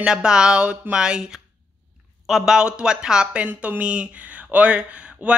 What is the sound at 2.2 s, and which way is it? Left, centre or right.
Speech, centre.